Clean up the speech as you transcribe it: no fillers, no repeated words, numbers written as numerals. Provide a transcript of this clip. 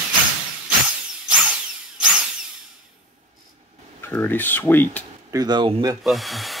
Pretty sweet. Do the old Mythbuster.